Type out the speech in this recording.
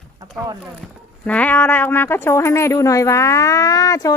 เอาป้อนเลย ไหนเอาอะไรออกมาก็โชว์ให้แม่ดูหน่อยวะโชว์